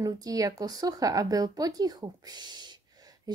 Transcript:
Hnutí jako socha a byl potichu. Pšš.